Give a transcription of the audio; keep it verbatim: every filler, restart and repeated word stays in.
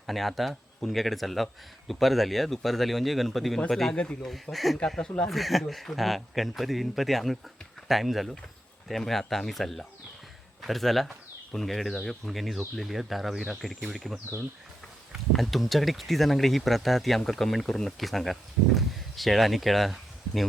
आणि आता पुणग्याकडे चाललो. दुपार झाली आहे. दुपार झाली म्हणजे गणपती गणपती लागत इलो उपास आता लागत इलो. हां, गणपती गणपती आणून टाईम झालो, त्यामुळे आता आम्ही चाललो. तर चला, पुणग्याकडे जाऊया. पुणग्यांनी झोपलेली आहे, दारा बिरा खिडकी बिडकी बंद करून. आणि तुमच्याकडे किती जणांकडे ही प्रथा ती आमका कमेंट करून नक्की सांगा, शेळा आणि केळा. नेऊ.